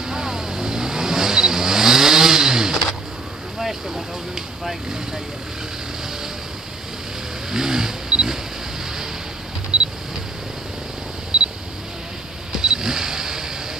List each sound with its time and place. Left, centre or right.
0.0 s vehicle: centre
7.5 s vehicle: centre
11.3 s camera: right
12.5 s vehicle: centre